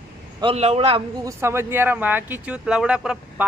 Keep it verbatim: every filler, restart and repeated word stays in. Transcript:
और लवड़ा हमको कुछ समझ नहीं आ रहा, माँ की चूत लवड़ा पूरा।